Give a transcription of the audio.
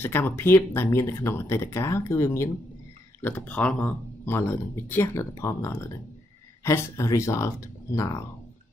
សកម្មភាពដែលមាននៅក្នុងអតីតកាលគឺវាមានលទ្ធផលមកឥឡូវហ្នឹងវាជះលទ្ធផលមកដល់ឥឡូវហ្នឹង has resolved now។